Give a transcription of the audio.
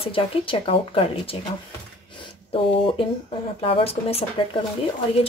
से जाके चेकआउट कर लीजिएगा। तो इन फ्लावर्स को मैं सेपरेट करूँगी और ये।